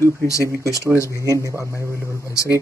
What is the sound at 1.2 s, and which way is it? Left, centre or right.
Speech, right.